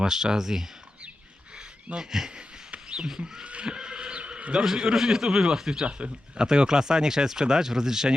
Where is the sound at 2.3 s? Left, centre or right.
Centre.